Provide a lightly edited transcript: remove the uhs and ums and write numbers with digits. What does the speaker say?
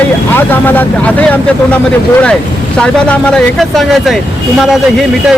आज आम्हाला आजही आमच्या तोंडामध्ये गोड आहे. साहेबाला आम्हाला एकच सांगायचं आहे, तुम्हाला जर ही मिठाई.